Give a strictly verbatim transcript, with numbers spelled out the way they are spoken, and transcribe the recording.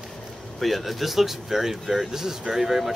But yeah, this looks very, very, this is very, very much